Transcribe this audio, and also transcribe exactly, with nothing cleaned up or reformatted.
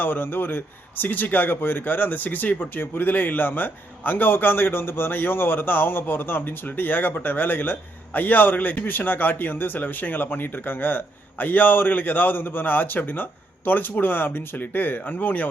அவர் வந்து ஒரு சிகிச்சைக்காக போயிருக்காரு. அந்த சிகிச்சையை பற்றிய புரிதலே இல்லாமல் அங்கே உட்காந்துக்கிட்டு வந்து பார்த்தீங்கன்னா இவங்க வரதான் அவங்க போகிறதான் அப்படின்னு சொல்லிட்டு ஏகப்பட்ட வேலைகளை ஐயா அவர்கள் எக்ஸிபிஷனாக காட்டி வந்து சில விஷயங்களை பண்ணிட்டு இருக்காங்க. ஐயா அவர்களுக்கு ஏதாவது வந்து பார்த்தீங்கன்னா ஆச்சு அப்படின்னா தொலைச்சு போடுவேன் அப்படின்னு சொல்லிட்டு அன்புமணி.